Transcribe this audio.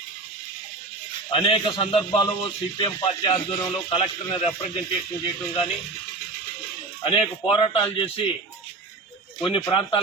అనేక సందర్భాలు CPM party ఆధ్వర్యంలో కలెక్టర్ని రిప్రజెంటేషన్ చేయటం కానీ, అనేక పోరాటాలు చేసి కొన్ని ప్రాంతాలు.